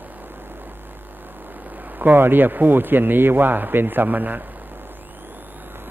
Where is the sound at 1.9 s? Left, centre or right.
Right.